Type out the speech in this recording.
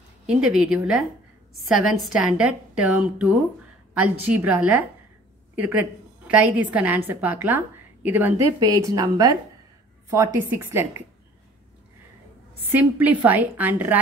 இந்த வீடியோவில் 7th standard term 2 அல்ஜீப்ராவில் இருக்கிற ட்ரை தீஸ்க்கான ஆன்சர் பார்க்கலாம். இது வந்து பேஜ் நம்பர் 46 இருக்குது. Simplify and